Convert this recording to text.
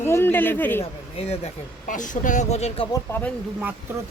Home delivery. এই যে দেখেন, 500 টাকা গজের কাপড় পাবেন মাত্র।